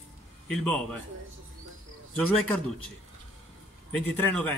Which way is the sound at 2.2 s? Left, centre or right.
Centre.